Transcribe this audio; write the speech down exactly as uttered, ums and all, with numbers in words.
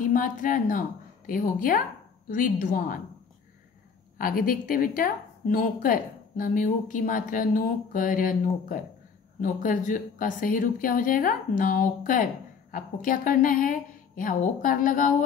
मात्रा न, तो ये हो गया विद्वान। आगे देखते बेटा, नौकर, न में ओ की मात्रा नो कर नौकर। नौकर जो का सही रूप क्या हो जाएगा? नौकर। आपको क्या करना है, यहाँ ओ कार लगा हुआ।